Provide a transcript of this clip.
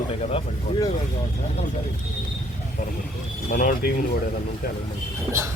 ఉంటాయి కదా, పడిపోతాయి. మన వాళ్ళ టీంలు కూడా ఏదన్నా ఉంటే అలాగే మంచిది.